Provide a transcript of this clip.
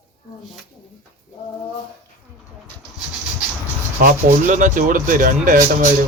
ആ പൊള്ളുന്ന ചൂടത്ത് രണ്ട് ഏട്ടന്മാരും.